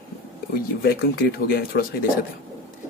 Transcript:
Vacuum create हो गया है थोड़ा सा ही, देख सकते हो।